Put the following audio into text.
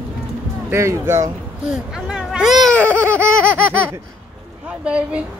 There you go. Hi, baby.